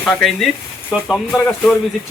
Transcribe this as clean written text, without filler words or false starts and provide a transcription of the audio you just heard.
Stock అయింది. So తొందరగా store visit.